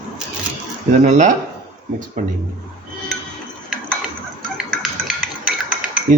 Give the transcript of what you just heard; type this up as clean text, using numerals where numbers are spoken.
இதை நல்லா மிக்ஸ் பண்ணிக்கங்க.